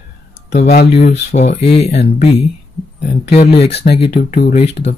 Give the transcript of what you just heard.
the values for a and b, then clearly x negative 2 raised to the